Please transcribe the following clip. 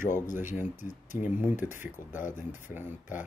Jogos a gente tinha muita dificuldade em defrontar.